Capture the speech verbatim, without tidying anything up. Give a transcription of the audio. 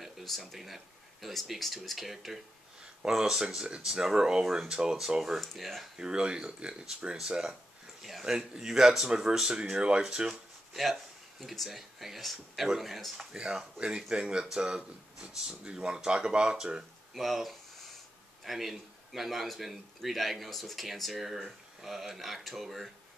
It was something that really speaks to his character. One of those things, it's never over until it's over. Yeah. You really experience that. Yeah. And you've had some adversity in your life too? Yeah, you could say, I guess. Everyone has. Yeah. Anything that uh, that's, you want to talk about? Or? Well, I mean, my mom's been re-diagnosed with cancer uh, in October.